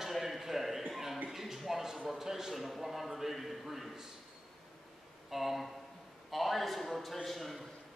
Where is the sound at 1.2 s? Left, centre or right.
Centre.